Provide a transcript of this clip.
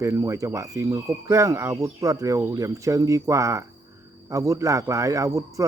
เป็นมวยจังหวะฝีมือครบเครื่องอาวุธรวดเร็วเหลี่ยมเชิงดีกว่า อาวุธหลากหลายอาวุธรวด